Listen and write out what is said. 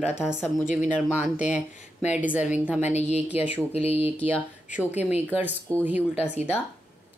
रहा था, सब मुझे विनर मानते हैं, मैं डिज़र्विंग था, मैंने ये किया शो के लिए, ये किया, शो के मेकर्स को ही उल्टा सीधा।